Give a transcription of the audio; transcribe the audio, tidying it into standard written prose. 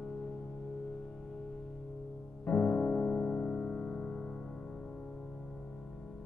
(no speech)